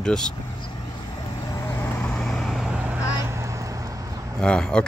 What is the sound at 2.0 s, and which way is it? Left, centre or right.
Vehicle, centre.